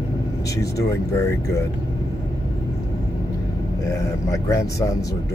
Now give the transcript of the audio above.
She's doing very good. And my grandsons are